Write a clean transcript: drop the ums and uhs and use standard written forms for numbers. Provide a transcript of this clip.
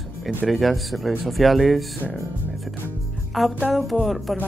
Entre ellas redes sociales, etc. Ha optado por